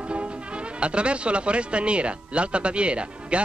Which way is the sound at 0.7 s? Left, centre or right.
Right.